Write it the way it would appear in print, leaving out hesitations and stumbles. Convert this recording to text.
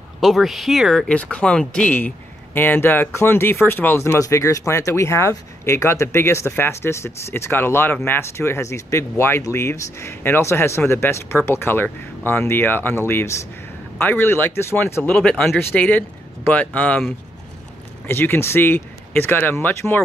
Over here is clone D, and clone D, first of all, is the most vigorous plant that we have. It got the biggest, the fastest. It's got a lot of mass to it. It has these big wide leaves, and it also has some of the best purple color on the leaves. I really like this one. It's a little bit understated, but as you can see, it's got a much more